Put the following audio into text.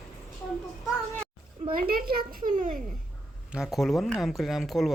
પણ પપ્પા, અમે બંધ જ રાખવાનું એને. ના, ખોલવાનું ને, આમ કરીને આમ ખોલવાનું.